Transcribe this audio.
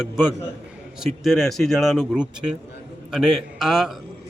લગભગ 70-80 જણાનું ગ્રુપ છે અને આ.